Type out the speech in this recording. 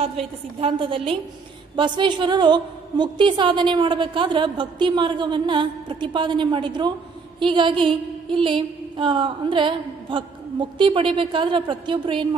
ಅದ್ವೈತ ಸಿದ್ಧಾಂತದಲ್ಲಿ ಬಸವೇಶ್ವರರು ಮುಕ್ತಿ ಸಾಧನೆ ಮಾಡಬೇಕಾದ್ರೆ ಭಕ್ತಿ ಮಾರ್ಗವನ್ನು ಪ್ರತಿಪಾದನೆ ಮಾಡಿದರು. ಹೀಗಾಗಿ ಇಲ್ಲಿ ಅಂದರೆ ಮುಕ್ತಿ ಪಡಿಬೇಕಾದ್ರೆ ಪ್ರತಿಯೊಬ್ಬರು ಏನು.